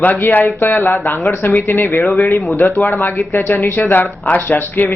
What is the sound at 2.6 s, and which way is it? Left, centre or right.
A man's voice, left.